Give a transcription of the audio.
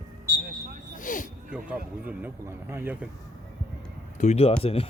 Yok abi, uzun ne kullanıyor? Ha, yakın. Duydu ha seni.